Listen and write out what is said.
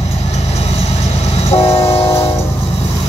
(no speech)